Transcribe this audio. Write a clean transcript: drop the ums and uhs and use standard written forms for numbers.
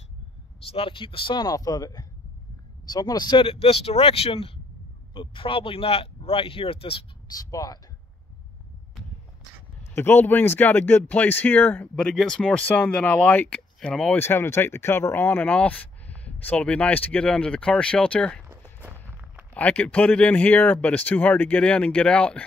So that'll keep the sun off of it. So I'm going to set it this direction, but probably not right here at this spot. The Goldwing's got a good place here, but it gets more sun than I like, and I'm always having to take the cover on and off. So it'll be nice to get it under the car shelter. I could put it in here, but it's too hard to get in and get out.